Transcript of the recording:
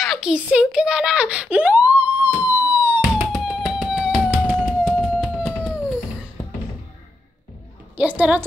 Aquí se quedará. ¡No! Ya estará.